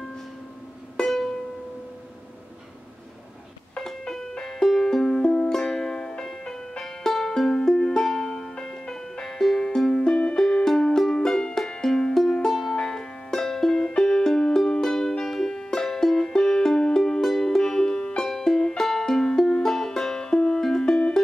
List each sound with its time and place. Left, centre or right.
0.9 s music: centre
3.7 s music: centre
12.7 s music: centre